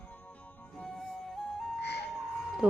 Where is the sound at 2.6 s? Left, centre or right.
Right.